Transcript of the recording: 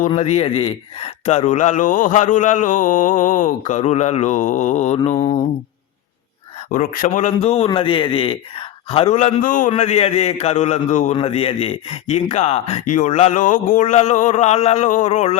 ఉన్నది అదే. తరులలో హరులలో కరులలోను, వృక్షములందు ఉన్నది అదే, హరులందు ఉన్నది అదే, కరులందు ఉన్నది అదే. ఇంకా ఇళ్ళలో గూళ్ళలో రాళ్లలో రోళ్ల.